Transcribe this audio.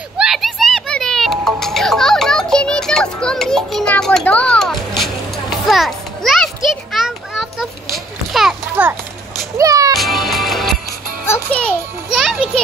What is happening? Oh no, Kinito's gonna be in our door. First, let's get out of the cat first. Yeah. Okay, then we can.